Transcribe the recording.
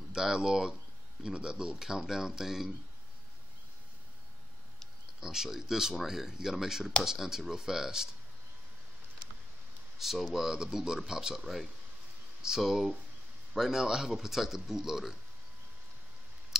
Dialog, you know, that little countdown thing. I'll show you this one right here. You got to make sure to press enter real fast. So the bootloader pops up, right? So right now I have a protected bootloader.